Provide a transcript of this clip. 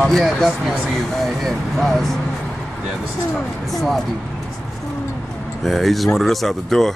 Yeah, definitely. All right, here. Wow, Yeah, this is tough. It's sloppy. Yeah, he just wanted us out the door.